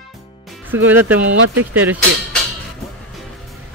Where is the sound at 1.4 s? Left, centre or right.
Right.